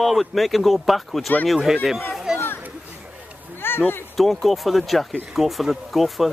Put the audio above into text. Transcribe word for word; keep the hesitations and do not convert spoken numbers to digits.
Forward, make him go backwards when you hit him. No, don't go for the jacket, go for the go for.